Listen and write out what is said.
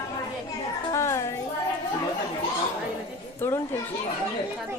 हाय, तोडून ठेवशील.